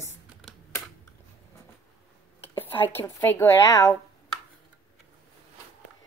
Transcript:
If I can figure it out.